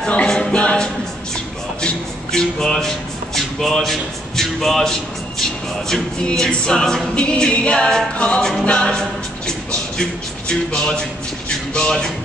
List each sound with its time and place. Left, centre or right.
0.3 s a capella: centre
1.8 s music: centre
4.4 s speech: centre
5.4 s a capella: centre
9.5 s music: centre